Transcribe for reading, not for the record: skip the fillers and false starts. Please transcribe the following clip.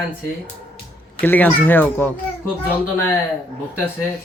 আনছি। কেলে আনছো হ্যাঁ ক। খুব যন্ত্রণায় ভুগতেছে।